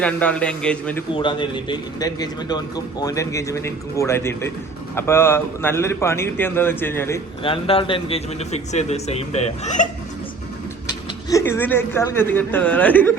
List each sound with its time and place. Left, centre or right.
0.0 s a man's voice: centre
1.1 s a man's voice: centre
7.4 s a man's voice: centre
11.3 s a man's voice: centre